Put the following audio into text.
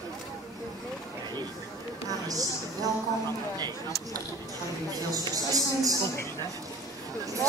Dames, welkom. Ik ga jullie veel succes wensen.